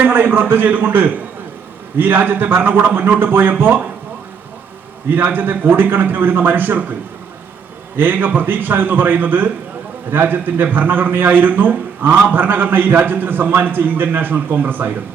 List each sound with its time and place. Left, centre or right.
0.0 s a man's voice: right
5.0 s a man's voice: right
7.9 s a man's voice: right